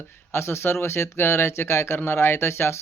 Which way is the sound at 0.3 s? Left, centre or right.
Left.